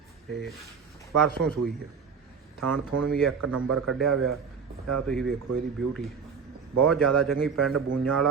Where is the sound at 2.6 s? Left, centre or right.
Right.